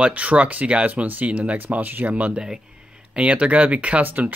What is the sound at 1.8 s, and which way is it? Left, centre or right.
Speech, right.